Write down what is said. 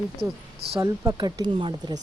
ಸ್ವಲ್ಪ ಕಟ್ಟಿಂಗ್ ಮಾಡಿದ್ರೆ.